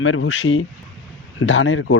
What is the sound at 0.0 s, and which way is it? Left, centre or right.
Speech, left.